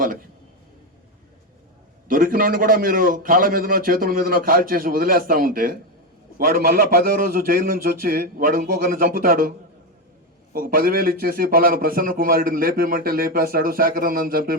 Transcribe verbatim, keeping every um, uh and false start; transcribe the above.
వాళ్ళకి దొరికినోడిని కూడా మీరు కాళ్ళ మీదనో చేతుల మీదనో కాల్ చేసి వదిలేస్తా ఉంటే వాడు మళ్ళా పదో రోజు జైలు నుంచి వచ్చి వాడు ఇంకొకరిని చంపుతాడు. ఒక పదివేలు ఇచ్చేసి పలానా ప్రసన్న కుమారుడిని లేపేయమంటే లేపేస్తాడు, శేఖరన్నని చంపే.